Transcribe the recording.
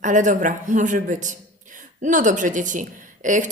Ale dobra, może być. No dobrze, dzieci.